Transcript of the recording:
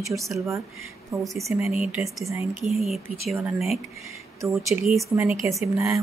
और सलवार, तो उसी से मैंने ये ड्रेस डिज़ाइन की है, ये पीछे वाला नेक। तो चलिए इसको मैंने कैसे बनाया है।